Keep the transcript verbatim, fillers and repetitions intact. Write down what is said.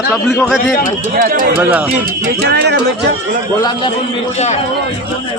Public वगैरे बघा.